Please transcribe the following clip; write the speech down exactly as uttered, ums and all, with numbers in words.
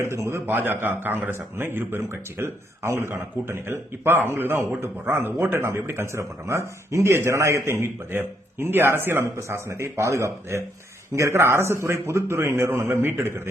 எடுத்துக்கும் போது பாஜக, காங்கிரஸ் அப்படின்னு இரு பெரும் கட்சிகள், அவங்களுக்கான கூட்டணிகள். இப்ப அவங்களுக்கு தான் ஓட்டு போடுறோம். அந்த ஓட்டை நம்ம எப்படி கன்சிடர் பண்றோம்னா, இந்திய ஜனநாயகத்தை மீட்பது, இந்திய அரசியல் அமைப்பு சாசனத்தை பாதுகாப்பது, இங்க இருக்கிற அரசு துறை, பொதுத்துறை நிறுவனங்களை மீட்டெடுக்கிறது.